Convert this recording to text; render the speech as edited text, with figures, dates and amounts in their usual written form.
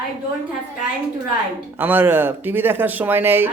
I don't have time to write. আমার TV দেখার সময় নেই।